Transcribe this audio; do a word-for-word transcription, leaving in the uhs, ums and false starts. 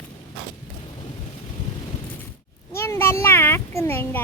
നീ എന്തെല്ലാം ആക്കുന്നുണ്ട്?